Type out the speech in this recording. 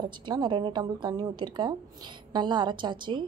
அரைச்சிக்கலாம். நான் 2 டம்ளர் தண்ணி ஊற்றிருக்கேன். நல்லா அரைச்சாச்சு.